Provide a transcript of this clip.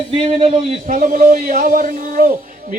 దీవెనలు ఈ స్థలములో, ఈ ఆవరణలో మీ.